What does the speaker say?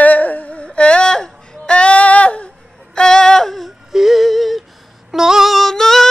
No.